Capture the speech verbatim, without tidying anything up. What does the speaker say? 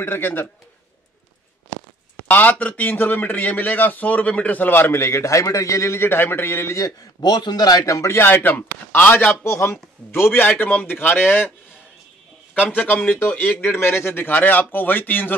Metre के अंदर मात्र तीन सौ रुपए मीटर ये मिलेगा, सौ रुपए मीटर सलवार मिलेगी। ढाई मीटर ये ले लीजिए, ढाई मीटर ये ले लीजिए। बहुत सुंदर आइटम, बढ़िया आइटम। आज आपको हम जो भी आइटम हम दिखा रहे हैं, कम से कम नहीं तो एक डेढ़ महीने से दिखा रहे हैं आपको, वही तीन सौ।